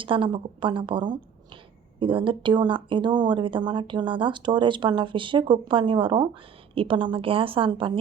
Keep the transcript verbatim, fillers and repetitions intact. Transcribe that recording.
தான் நம்ம குக் பண்ண போகிறோம். இது வந்து டியூனா, இதுவும் ஒரு விதமான டியூனா தான். ஸ்டோரேஜ் பண்ண ஃபிஷ்ஷு குக் பண்ணி வரும். இப்போ நம்ம கேஸ் ஆன் பண்ணி.